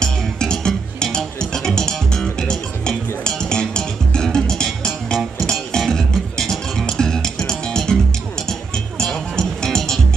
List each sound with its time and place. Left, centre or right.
0.0 s music: centre